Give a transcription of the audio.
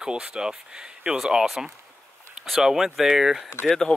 Cool stuff. It was awesome. So I went there, did the whole